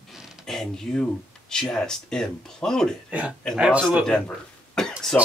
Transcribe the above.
And you just imploded and lost to Denver. So.